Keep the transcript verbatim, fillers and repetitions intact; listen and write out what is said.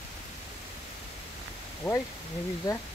Oj, nie widzę.